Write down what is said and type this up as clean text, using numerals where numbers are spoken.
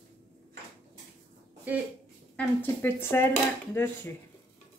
Et un petit peu de sel dessus.